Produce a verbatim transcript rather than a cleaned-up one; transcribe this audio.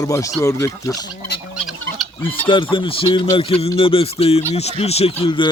Başlı ördektir. İsterseniz şehir merkezinde besleyin. Hiçbir şekilde.